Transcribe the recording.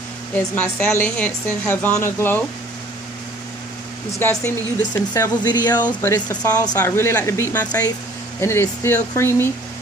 Is my Sally Hansen Havana Glow. You guys seen me use this in several videos, but it's the fall, so I really like to beat my face, and it is still creamy.